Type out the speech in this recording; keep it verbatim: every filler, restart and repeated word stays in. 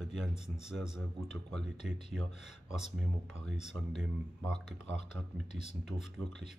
Ingredienzen, sehr, sehr gute Qualität hier, was Memo Paris an den Markt gebracht hat mit diesem Duft. Wirklich.